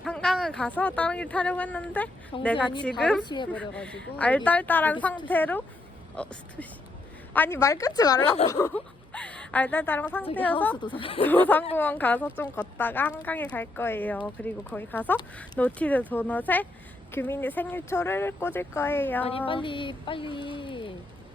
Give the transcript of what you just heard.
한강을 가서 다른 길 타려고 했는데 내가 지금 취해버려가지고 알딸딸한 상태로 스투시. 아니, 말 끊지 말라고. 알딸딸한 상태여서 도산공원 가서 좀 걷다가 한강에 갈 거예요. 그리고 거기 가서 노티드 도넛에 규민이 생일초를 꽂을 거예요. 아니, 빨리 빨리.